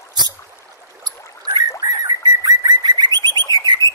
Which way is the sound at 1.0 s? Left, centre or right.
Right.